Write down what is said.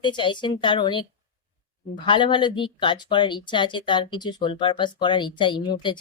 চাইছেন, তার অনেক ভালো ভালো দিক কাজ করার ইচ্ছা আছে, তার কিছু সোল পারপাস করার ইচ্ছা এই মুহূর্তে।